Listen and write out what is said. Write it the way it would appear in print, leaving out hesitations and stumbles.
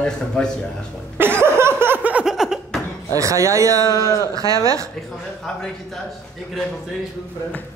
Echt een watje eigenlijk. Ga jij weg? Ik ga weg, hij brengt je thuis. Ik regel trainingsbroek voor hem.